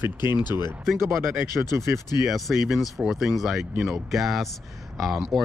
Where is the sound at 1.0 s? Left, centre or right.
Right.